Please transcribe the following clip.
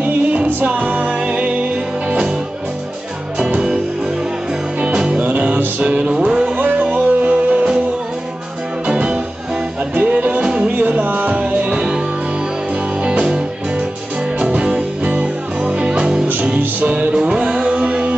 Times. And I said, whoa, I didn't realize. She said, when